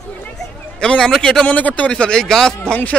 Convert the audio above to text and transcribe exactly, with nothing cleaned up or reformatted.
এবং আমরা কি এটা মনে করতে পারি স্যার, এই গাছ ধ্বংসের